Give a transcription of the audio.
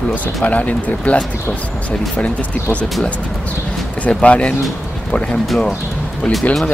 Separar entre plásticos, o sea, diferentes tipos de plásticos, que separen, por ejemplo, polietileno de